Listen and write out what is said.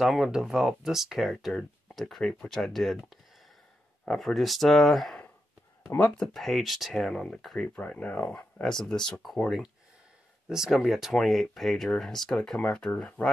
I'm going to develop this character, the Creep, which I did. I produced, I'm up to page 10 on the Creep right now, as of this recording. This is going to be a 28-pager. It's going to come after, right